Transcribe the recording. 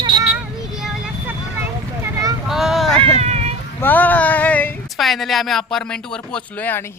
व्हिडिओला सबस्क्राईब करा. Bye. Finally आम्ही अपार्टमेंट वर पोहोचलोय आणि.